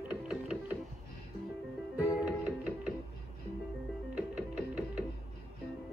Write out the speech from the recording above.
(no speech)